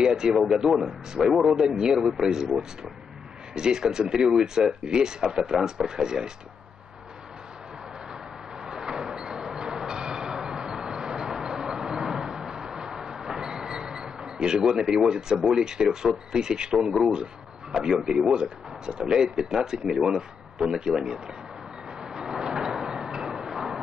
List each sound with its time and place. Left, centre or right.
0.0 s a man's voice: centre
8.6 s train: centre
15.4 s speech: centre
22.0 s a sound: centre